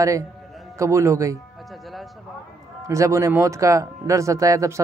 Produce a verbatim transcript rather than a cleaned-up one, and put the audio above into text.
कबूल हो गई। जब उन्हें मौत का डर सताया तब।